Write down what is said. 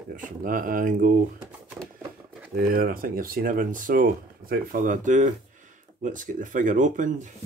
There's from that angle. There, I think you've seen everything. So, without further ado, let's get the figure opened.